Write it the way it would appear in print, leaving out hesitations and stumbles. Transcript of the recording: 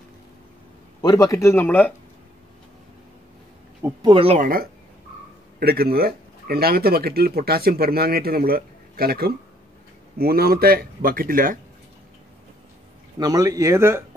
ഒരു ബക്കറ്റിൽ നമ്മൾ ഉപ്പ് വെള്ളമാണ് എടുക്കുന്നത്. രണ്ടാമത്തെ ബക്കറ്റിൽ പൊട്ടാസ്യം പെർമാംഗനേറ്റ് നമ്മൾ കലക്കും. മൂന്നാമത്തെ ബക്കറ്റിൽ നമ്മൾ ഏത്